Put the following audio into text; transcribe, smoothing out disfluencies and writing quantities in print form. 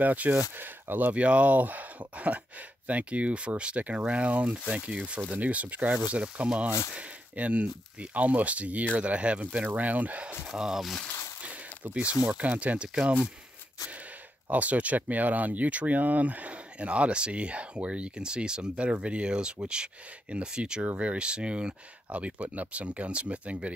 About you. I love y'all. Thank you for sticking around. Thank you for the new subscribers that have come on in the almost a year that I haven't been around. There'll be some more content to come. Also, check me out on Utreon and Odyssey, where you can see some better videos, which in the future, very soon, I'll be putting up some gunsmithing videos.